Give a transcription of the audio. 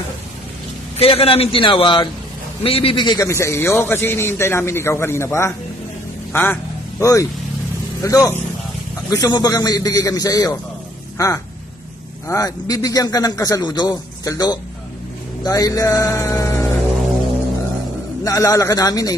Kaya ka namin tinawag, may ibibigay kami sa iyo kasi iniintay namin ikaw kanina pa. Ha? Hoy, Aldo, gusto mo ba kang may ibigay kami sa iyo? Ha? Ah, bibigyan ka ng kasaludo, Aldo. Dahil naalala ka namin eh.